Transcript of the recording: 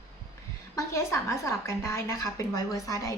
บางเคสสามารถสลับกันได้นะคะ เป็น vice versa ได้